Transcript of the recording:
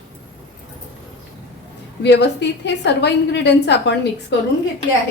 व्यवस्थित हे सर्व इन्ग्रेडियंट्स आपण मिक्स करून घेतले आहे.